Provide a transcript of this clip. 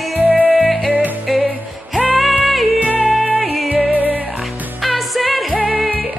Yeah, hey, yeah, yeah. I said, hey.